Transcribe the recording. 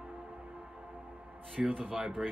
Feel the vibration.